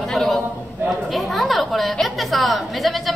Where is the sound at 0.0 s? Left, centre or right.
Centre.